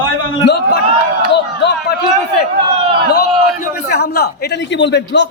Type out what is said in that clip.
Block party অফিসে হামলা, এটা নিয়ে কি বলবেন? ব্লক।